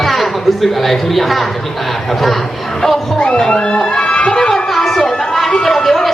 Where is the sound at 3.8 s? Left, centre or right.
Centre.